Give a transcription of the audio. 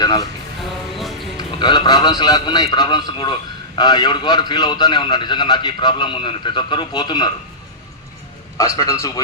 జనాలకి. ఒకవేళ ప్రాబ్లమ్స్ లేకున్నా ఈ ప్రాబ్లమ్స్ కూడా ఎవరికి వారు ఫీల్ అవుతానే ఉన్నారు. నిజంగా నాకు ఈ ప్రాబ్లం ఉందని ప్రతి ఒక్కరూ పోతున్నారు హాస్పిటల్స్కి.